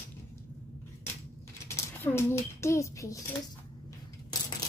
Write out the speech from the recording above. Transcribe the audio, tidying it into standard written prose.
So we need these pieces.